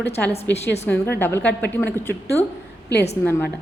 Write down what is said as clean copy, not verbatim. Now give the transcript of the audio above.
కూడా చాలా స్పేషియస్ ఉంది, ఎందుకంటే డబుల్ కాట్ పెట్టి మనకు చుట్టూ ప్లేస్ ఉందన్నమాట.